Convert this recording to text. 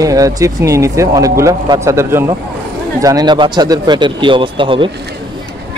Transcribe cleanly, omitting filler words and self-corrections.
Chips নিয়ে নিছে অনেকগুলো বাচ্চাদের জন্য, জানি না বাচ্চাদের পেটের কি অবস্থা হবে।